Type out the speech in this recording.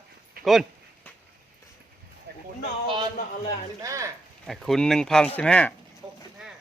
กุน ไอ้คุณ 1015 65.